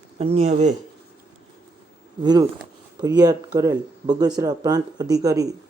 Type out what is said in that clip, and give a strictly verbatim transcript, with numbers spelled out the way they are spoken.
અન્વયે વિરુદ્ધ ફરિયાદ કરેલ. બગસરા પ્રાંત અધિકારી.